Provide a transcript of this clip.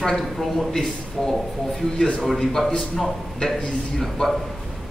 Try to promote this for a few years already, but it's not that easy lah. But